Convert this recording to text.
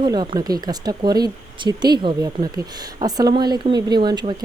হলেও আপনাকে এই কাজটা করেই যেতেই হবে আপনাকে। আসসালামু আলাইকুম এভরিওয়ান, সবাই।